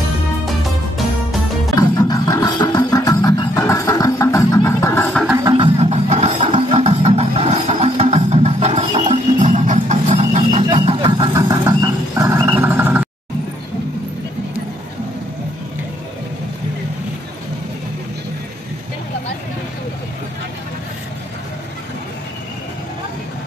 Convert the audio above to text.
(no speech)